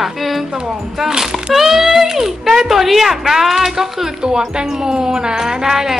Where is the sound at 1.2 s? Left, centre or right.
Centre.